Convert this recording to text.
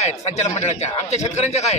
आहेत संचालक मंडळाच्या, आमच्या शेतकऱ्यांच्या काय?